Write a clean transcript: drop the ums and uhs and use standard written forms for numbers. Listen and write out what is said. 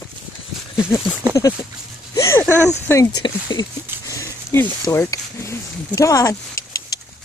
You dork. Come on.